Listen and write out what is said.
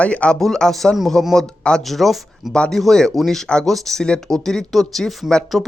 আবুল আহসান মোহাম্মদ আজরফ বাদী হয়ে ১৯ আগস্ট সিলেট অতিরিক্ত চিফ।